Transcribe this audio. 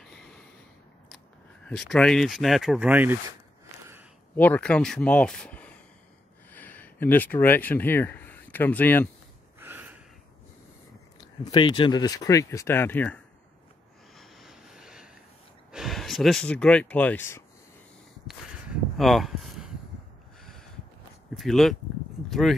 It's drainage, natural drainage. Water comes from off in this direction here. Comes in and feeds into this creek that's down here. So this is a great place. If you look through